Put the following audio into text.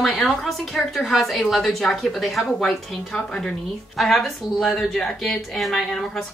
My Animal Crossing character has a leather jacket, but they have a white tank top underneath. I have this leather jacket and my Animal Crossing